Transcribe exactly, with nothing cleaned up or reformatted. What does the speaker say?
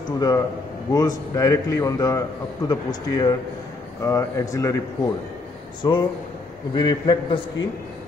To the goes directly on the up to the posterior uh, axillary fold. So we reflect the skin.